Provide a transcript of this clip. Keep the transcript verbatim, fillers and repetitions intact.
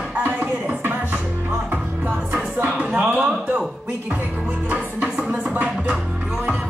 I like it, it's my shit. Uh, call us up and I come through. We can kick it, we can listen to some Miss Badu. You ain't never.